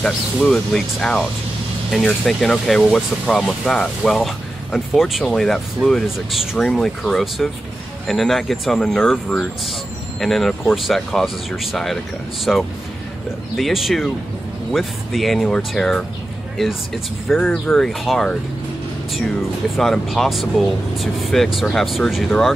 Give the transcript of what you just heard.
That fluid leaks out. And you're thinking, okay, well, what's the problem with that? Well, unfortunately, that fluid is extremely corrosive, and then that gets on the nerve roots, and then of course that causes your sciatica. So the issue with the annular tear is it's very, very hard to, if not impossible, to fix or have surgery. There are